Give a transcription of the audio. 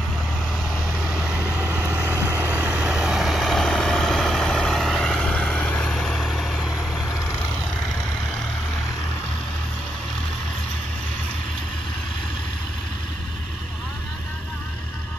(no speech)